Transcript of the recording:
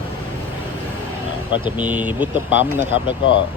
ก็จะมี booster pump นะครับ แล้วก็